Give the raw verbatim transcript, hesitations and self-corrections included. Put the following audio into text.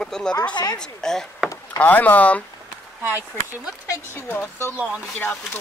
With the leather seats. Eh. Hi, Mom. Hi, Christian. What takes you all so long to get out the door?